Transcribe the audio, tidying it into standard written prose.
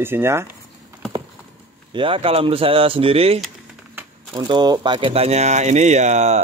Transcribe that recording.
Isinya. Ya, kalau menurut saya sendiri untuk paketannya ini ya.